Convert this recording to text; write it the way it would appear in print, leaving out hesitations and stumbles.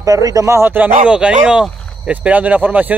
Perrito más, otro amigo canino, esperando una formación.